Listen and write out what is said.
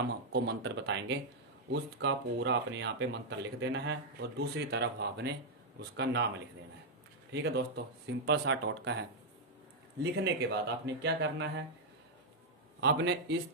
हम आपको मंत्र बताएंगे उसका पूरा अपने यहाँ पे मंत्र लिख देना है और दूसरी तरफ आपने उसका नाम लिख देना है। ठीक है दोस्तों, सिंपल सा टोटका है। लिखने के बाद आपने क्या करना है, आपने इस